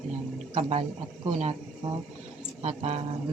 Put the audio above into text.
Yan, kabal at kunat ko. At